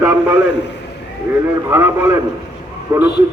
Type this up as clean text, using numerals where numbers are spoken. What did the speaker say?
দাম বলেন, রেলের ভাড়া বলেন, কোনো কিছু।